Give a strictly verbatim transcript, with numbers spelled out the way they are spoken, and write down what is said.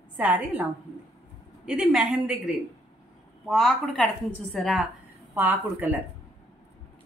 శారీ ఇలా ఉంటుంది. ఇది మెహందీ గ్రీన్, పాకుడు కడుతుంది చూసారా, పాకుడు కలర్.